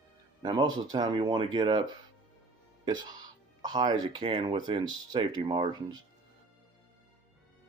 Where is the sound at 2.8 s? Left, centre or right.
Centre.